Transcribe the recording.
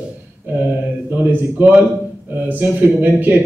dans les écoles. C'est un phénomène qui a